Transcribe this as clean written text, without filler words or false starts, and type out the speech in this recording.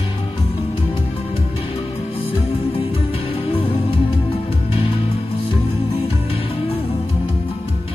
(no speech)